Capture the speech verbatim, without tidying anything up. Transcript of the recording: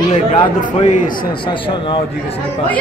O legado foi sensacional, diga-se de passagem.